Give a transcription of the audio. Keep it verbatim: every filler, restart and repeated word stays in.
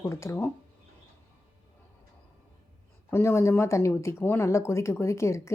கொடுத்துரும். கொஞ்சம் கொஞ்சமாக தண்ணி ஊற்றிக்குவோம். நல்லா கொதிக்க கொதிக்க இருக்குது.